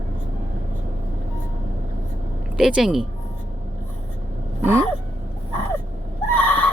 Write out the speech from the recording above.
떼쟁이. 응?